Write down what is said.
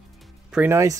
Pretty nice.